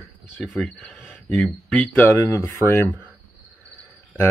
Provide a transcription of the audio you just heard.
Let's see if you beat that into the frame.